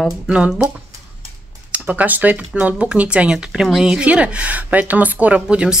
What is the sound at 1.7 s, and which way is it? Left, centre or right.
Speech, right.